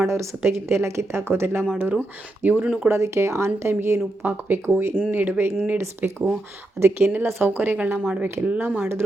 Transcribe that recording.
ಮಾಡೋರು, ಸತ್ತೆ ಗಿತ್ತೆ ಎಲ್ಲ ಕಿತ್ತಾಕೋದೆಲ್ಲ ಮಾಡೋರು. ಇವ್ರೂ ಕೂಡ ಅದಕ್ಕೆ ಆನ್ ಟೈಮ್ಗೆ ಏನು ಉಪ್ಪು ಹಾಕಬೇಕು, ಹೆಂಗೆ ನೆಡಬೇಕು, ಅದಕ್ಕೆ ಏನೆಲ್ಲ ಸೌಕರ್ಯಗಳನ್ನ ಮಾಡಬೇಕು ಎಲ್ಲ ಮಾಡಿದ್ರು.